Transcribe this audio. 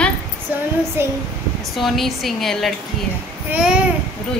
सोनू सिंह। सोनी सिंह है, लड़की है।